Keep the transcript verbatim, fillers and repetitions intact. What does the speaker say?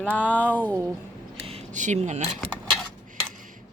เรา ชิมก่อนนะ